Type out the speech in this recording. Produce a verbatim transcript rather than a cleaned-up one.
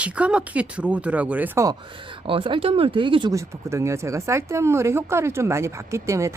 기가 막히게 들어오더라고요. 그래서 어, 쌀뜨물 되게 주고 싶었거든요. 제가 쌀뜨물의 효과를 좀 많이 봤기 때문에.